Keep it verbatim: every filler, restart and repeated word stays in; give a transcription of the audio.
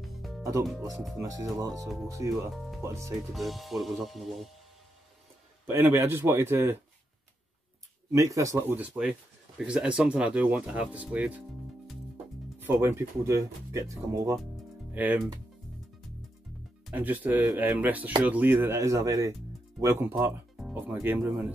I don't listen to the missus a lot, so we'll see what I, what I decide to do before it goes up on the wall. But anyway, I just wanted to make this little display because it is something I do want to have displayed for when people do get to come over. Um, and just to um, rest assured Lee that it is a very welcome part of my game room, and